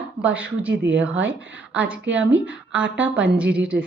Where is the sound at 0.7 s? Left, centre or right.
Right.